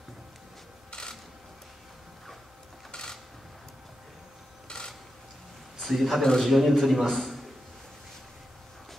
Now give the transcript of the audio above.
続いて縦の授業に移ります。